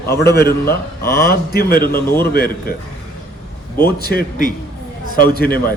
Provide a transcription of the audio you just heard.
അവിടെ വരുന്ന ആദ്യം വരുന്ന 100 പേർക്ക് ബോച്ചെ ടീ സൗജന്യമായി.